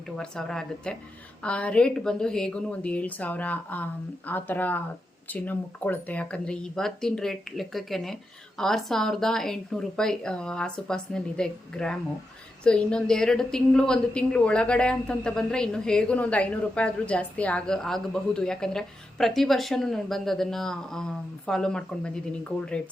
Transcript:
8,500 ಆಗುತ್ತೆ. ರೇಟ್ ಬಂದು ಹೇಗೂ ಒಂದು 7,000 ಆ ಥರ ಚಿನ್ನ ಮುಟ್ಕೊಳ್ಳುತ್ತೆ. ಯಾಕಂದರೆ ಇವತ್ತಿನ ರೇಟ್ ಲೆಕ್ಕಕ್ಕೇ 6,800 ರೂಪಾಯಿ ಆಸುಪಾಸಿನಲ್ಲಿದೆ ಗ್ರಾಮು. ಸೊ ಇನ್ನೊಂದು 2 ತಿಂಗಳು, ಒಂದು ತಿಂಗಳು ಒಳಗಡೆ ಅಂತಂತ ಬಂದರೆ ಇನ್ನು ಹೇಗೂ ಒಂದು 500 ರೂಪಾಯಿ ಆದರೂ ಜಾಸ್ತಿ ಆಗಬಹುದು. ಯಾಕಂದರೆ ಪ್ರತಿ ವರ್ಷವೂ ನಾನು ಬಂದು ಅದನ್ನು ಫಾಲೋ ಮಾಡ್ಕೊಂಡು ಬಂದಿದ್ದೀನಿ ಗೋಲ್ಡ್ ರೇಟ್ಸ್.